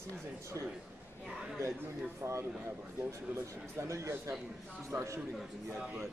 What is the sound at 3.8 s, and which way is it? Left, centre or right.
Speech, right.